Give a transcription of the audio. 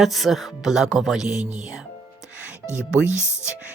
Благоволения. И бысть,